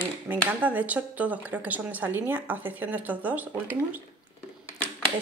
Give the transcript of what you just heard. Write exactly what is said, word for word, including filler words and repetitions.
Me encanta, de hecho todos creo que son de esa línea, a excepción de estos dos últimos.